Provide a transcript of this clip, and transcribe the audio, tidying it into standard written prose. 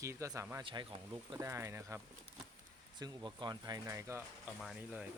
คีทก็สามารถใช้ของลุกก็ได้นะครับ ซึ่งอุปกรณ์ภายในก็ประมาณนี้เลย